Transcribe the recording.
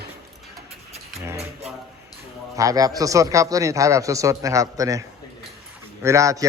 ถ่ายแบบสดๆครับตัวนี้ถ่ายแบบสดๆนะครับตัวนี้ เวลาเที่ยง